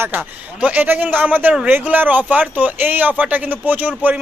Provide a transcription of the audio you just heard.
টাকা। তো এটা কিন্তু আমাদের রেগুলার অফার। তো এই অফারটা কিন্তু প্রচুর পরিমাণ।